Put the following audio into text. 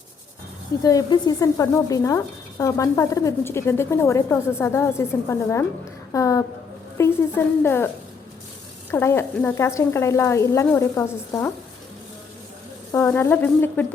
இதை எப்படி சீசன் பண்ணும் அப்படின்னா, மண் பாத்திரம், இரும்புச்சட்டி ரெண்டுக்குமே நான் ஒரே ப்ராசஸாக தான் சீசன் பண்ணுவேன். ப்ரீ சீசன்டு கடாயை, இந்த கேஸ்ட் அயர்ன் கடாயெல்லாம் எல்லாமே ஒரே ப்ராசஸ் தான். நல்லா விம் லிக்விட்.